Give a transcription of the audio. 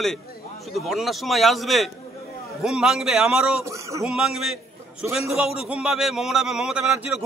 শুধু বন্যার সময় আসবে, ঘুম ভাঙবে, আমারও ঘুম ভাঙবে, শুভেন্দুবাবুরও ঘুম পাবে, মমতা ব্যানার্জিরও।